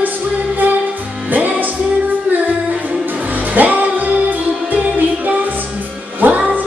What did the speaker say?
With that basket of mine, that little bitty basket was.